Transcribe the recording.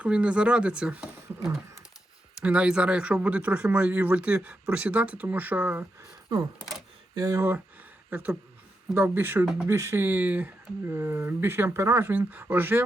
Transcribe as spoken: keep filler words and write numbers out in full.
Він не зарядиться. І навіть зараз, якщо буде трохи мої вольти просідати, тому що, ну, я його як то дав більше, більший, е, більший ампераж, він ожив.